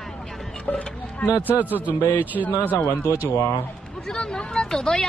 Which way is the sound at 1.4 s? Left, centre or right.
Right.